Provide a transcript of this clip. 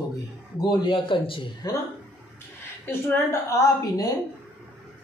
होगी, गोल या कंचे, है ना। स्टूडेंट आप इन्हें।